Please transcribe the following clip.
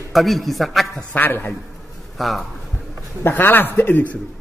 Qabiilkiisaan cagta saari lahay. Ha, dhaqaalahaas ta adeegsado.